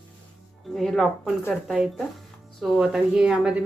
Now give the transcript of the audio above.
हे लॉक पण करता येतं. सो आता हे यामध्ये.